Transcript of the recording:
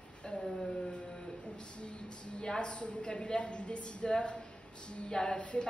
Ou qui a ce vocabulaire du décideur, qui a fait